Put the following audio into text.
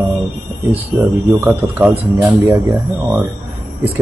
इस वीडियो का तत्काल संज्ञान लिया गया है और इसके।